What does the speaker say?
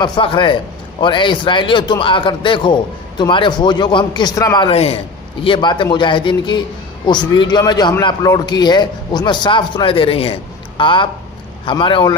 फ़ख्र है और ए इसराइलियों, तुम आकर देखो तुम्हारे फ़ौजियों को हम किस तरह मार रहे हैं। ये बातें मुजाहिदीन की उस वीडियो में जो हमने अपलोड की है उसमें साफ सुनाई दे रही हैं। आप हमारे ऑनलाइन।